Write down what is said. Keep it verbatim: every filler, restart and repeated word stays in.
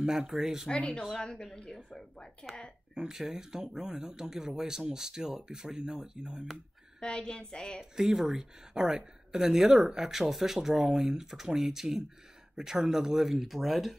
Matt Graves. I already know what I'm gonna do for Black Cat. Okay, don't ruin it. Don't, don't give it away. Someone will steal it before you know it. You know what I mean? But I didn't say it. Thievery. All right. And then the other actual official drawing for twenty eighteen, Return of the Living Bread.